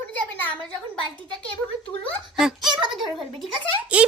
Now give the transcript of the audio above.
যাবে না, আমরা যখন বালতিটাকে এভাবে তুলবো, এভাবে ধরে ফেলবে, ঠিক আছে? এই।